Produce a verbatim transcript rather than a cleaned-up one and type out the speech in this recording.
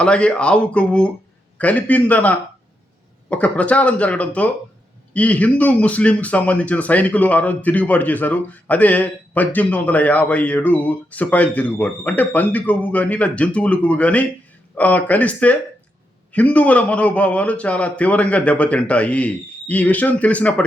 అలాగే ఆవు కొవ్వు కలిపిందన ఒక ప్రచారం జరగడంతో ఈ హిందూ ముస్లింకి సంబంధించిన సైనికులు ఆ రోజు తిరుగుబాటు చేశారు. అదే పద్దెనిమిది వందల యాభై ఏడు సిపాయిల తిరుగుబాటు. అంటే పంది కొవ్వు కానీ ఇలా జంతువుల కొవ్వు కానీ కలిస్తే హిందువుల మనోభావాలు చాలా తీవ్రంగా దెబ్బతింటాయి. ఈ విషయం తెలిసినప్పటికీ.